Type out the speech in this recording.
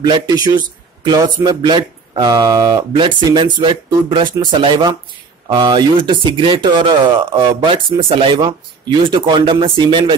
Blood tissues, clothes में blood, blood, semen, sweat, toothbrush में saliva, used cigarette और buds में saliva, used condom में सीमेन।